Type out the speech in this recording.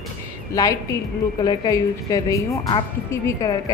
Light teal blue colour का use कर रही हूँ। आप किसी भी कलर का।